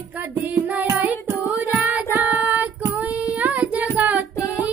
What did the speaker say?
कदी न आई तू राधा कोई जगती।